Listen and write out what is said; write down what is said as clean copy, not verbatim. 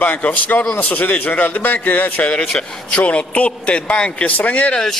Bank of Scotland, Société Générale de Banque, eccetera, eccetera. Sono tutte banche straniere del